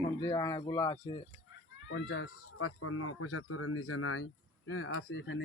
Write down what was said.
যে আড়াগুলো আছে 50, 55, 75-এর নিচে নাই। হ্যাঁ, আছে এখানে।